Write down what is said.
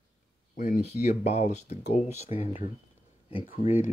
When he abolished the gold standard and created